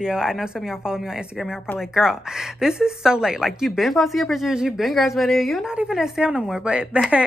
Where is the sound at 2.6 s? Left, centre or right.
Right.